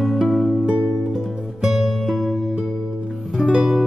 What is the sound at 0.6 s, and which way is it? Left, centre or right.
Music, right.